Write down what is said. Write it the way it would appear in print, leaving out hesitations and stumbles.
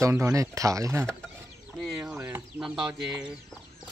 Tao nó này thả đi ha. Nè, năm tao chè.